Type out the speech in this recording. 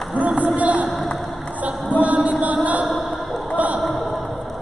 Grup 9 256 4.